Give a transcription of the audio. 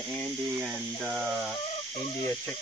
Andy and India check.